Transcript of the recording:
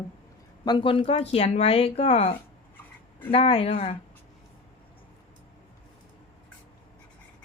บางคนก็เขียนไว้ก็ได้นะคะ